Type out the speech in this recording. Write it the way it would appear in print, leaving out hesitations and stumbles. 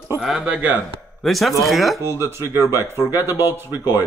And again. Deze is heftiger, hè? Pull the trigger back. Forget about recoil.